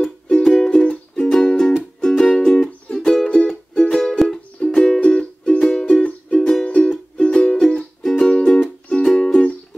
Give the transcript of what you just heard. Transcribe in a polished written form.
(no speech)